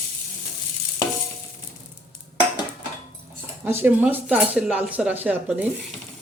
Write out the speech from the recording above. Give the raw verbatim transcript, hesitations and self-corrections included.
असे मस्त असे लालसर असे आपण हे.